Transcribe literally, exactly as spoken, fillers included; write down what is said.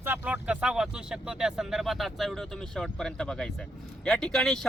Plot कसा वाचू शकतो त्या संदर्भात आजचा व्हिडिओ तुम्ही शेवटपर्यंत बघायचा आहे. या ठिकाणी.